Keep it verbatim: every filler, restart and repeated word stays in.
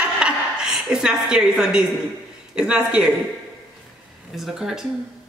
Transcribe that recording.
It's not scary. It's on Disney. It's not scary. Is it a cartoon?